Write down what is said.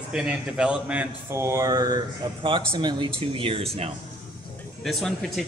Been in development for approximately 2 years now. This one